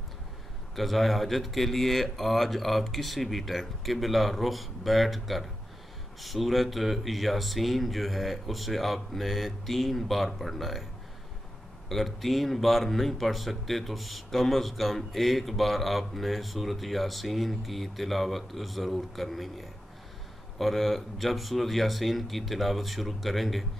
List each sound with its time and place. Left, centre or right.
0.7 s speech: centre
11.9 s speech: centre